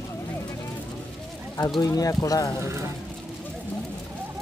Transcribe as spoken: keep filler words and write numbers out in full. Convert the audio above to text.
ᱟᱹᱜᱩᱭ ᱢᱮᱭᱟ ᱠᱚᱲᱟ।